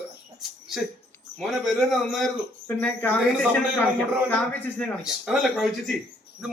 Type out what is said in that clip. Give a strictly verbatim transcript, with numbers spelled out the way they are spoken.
ശ്ശേ, മോനെ പെരേര നന്നായിരുന്നു. പിന്നെ കാവ്യ ചേച്ചിനെ കാണിക്കാം, കാവ്യ ചേച്ചിനെ കാണിക്കാം. അതല്ല കാവ്യ ചേച്ചി, ഇത്.